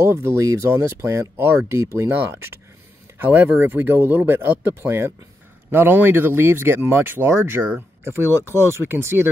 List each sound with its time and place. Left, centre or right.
0.0 s speech: right
3.2 s speech: right